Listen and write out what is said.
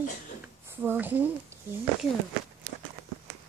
Frozen, here you go.